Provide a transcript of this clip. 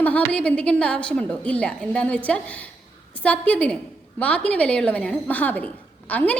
മഹാബലിയെ ബന്ധിക്കേണ്ട ആവശ്യമുണ്ടോ? ഇല്ല. എന്താന്ന് വെച്ചാൽ സത്യത്തിന് വാക്കിന് വിലയുള്ളവനാണ് മഹാബലി. അങ്ങനെ.